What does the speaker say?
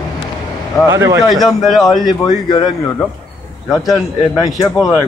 Hadi 3 aydan beri Halil İbo'yu göremiyorum. Zaten ben şef olarak